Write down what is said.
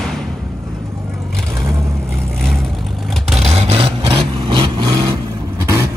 (no speech)